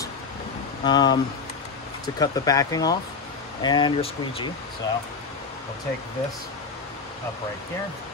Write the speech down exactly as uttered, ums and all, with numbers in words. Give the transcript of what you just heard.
Um, to cut the backing off, and your squeegee. So we'll take this up right here.